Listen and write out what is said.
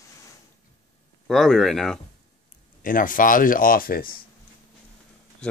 Where are we right now? In our father's office.